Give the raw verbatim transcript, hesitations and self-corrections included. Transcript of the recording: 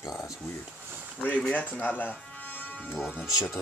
God, that's weird. We, we had to not laugh. Well, then shut the